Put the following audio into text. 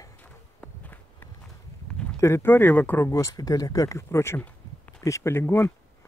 Территория вокруг госпиталя, как и, впрочем, весь полигон,